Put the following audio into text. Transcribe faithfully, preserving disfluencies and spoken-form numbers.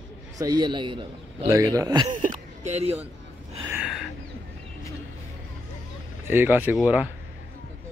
सही है, लग रहा लग रहा। Carry on. एक आशिक हो रहा।